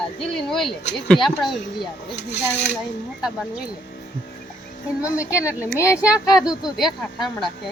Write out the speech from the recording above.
જીલીને ઓઈલે, એક દી આપણા ઓઈલે વી આવે, એક દી જાય ઓલા એને મોટા બાન ઓઈલે. એની મમ્મી કે ને એટલે મેં શ્યાં ખાધું તું, દેખા ઠામડા છે.